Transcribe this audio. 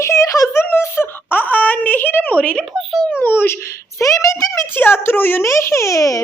Nehir hazır mısın? Aa, Nehir'in morali bozulmuş. Sevmedin mi tiyatroyu Nehir?